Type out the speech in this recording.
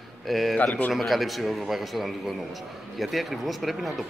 Δεν μπορεί να με καλύψει ο Ευρωπαϊκός Καταναλωτικός Νόμος. Γιατί ακριβώς πρέπει να το